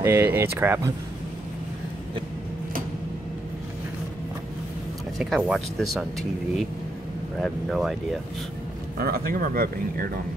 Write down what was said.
It's crap. I think I watched this on TV, but I have no idea. I think I remember that being aired on.